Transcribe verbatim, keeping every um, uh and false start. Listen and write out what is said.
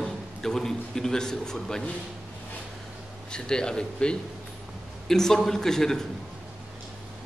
Devenu Université Houphouët-Boigny, c'était avec Paye. Une formule que j'ai retenue.